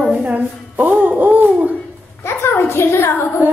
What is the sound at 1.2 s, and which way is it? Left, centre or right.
Hoot, right.